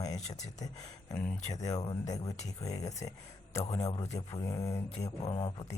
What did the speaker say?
সাথে সাথে সাথে দেখবে ঠিক হয়ে গেছে। তখনই অভ্র যে পরমার প্রতি।